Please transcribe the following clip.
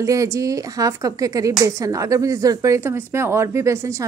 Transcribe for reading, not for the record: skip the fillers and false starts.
दिया है जी half cup के करीब बेसन। अगर मुझे ज़रूरत पड़ी तो मैं इसमें और भी बेसन शामिल।